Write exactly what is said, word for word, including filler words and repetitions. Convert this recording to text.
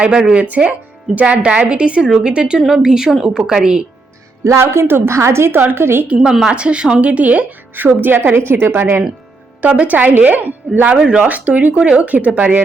Fibre রয়েছে, যা ডায়াবেটিসের রোগীদের জন্য ভীষণ উপকারী। লাউ কিন্তু ভাজি, তরকারি কিংবা মাছের সঙ্গে দিয়ে সবজি আকারে খেতে পারেন। তবে চাইলে লাউয়ের রস তৈরি করেও খেতে পারেন।